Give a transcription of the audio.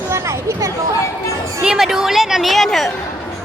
ตัวไหนที่เป็นโล นี่มาดูเล่นอันนี้กันเถอะ